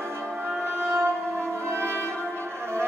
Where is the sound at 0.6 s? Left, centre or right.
Centre.